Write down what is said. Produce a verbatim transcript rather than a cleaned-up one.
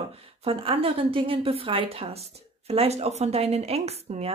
von anderen Dingen befreit hast, vielleicht auch von deinen Ängsten, ja.